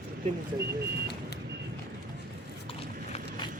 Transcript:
कितनी चाहिए?